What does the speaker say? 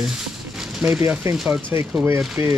Maybe I think I'll take away a beer.